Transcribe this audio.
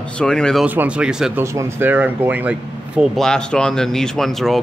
So anyway, those ones, like I said, those ones there, I'm going like full blast on. Then these ones are all